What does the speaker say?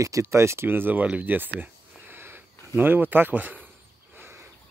Их китайскими называли в детстве. Ну и вот так вот.